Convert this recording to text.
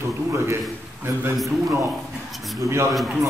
Tule che nel 2021.